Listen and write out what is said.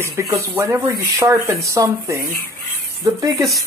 Because whenever you sharpen something, the biggest